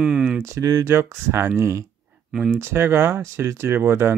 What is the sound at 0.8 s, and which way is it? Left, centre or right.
Speech, right.